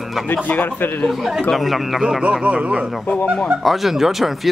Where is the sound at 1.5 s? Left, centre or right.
Centre.